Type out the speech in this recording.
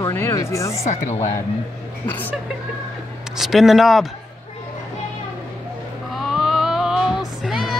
Tornadoes, yo. Suck it, Aladdin. Spin the knob. Oh, snap.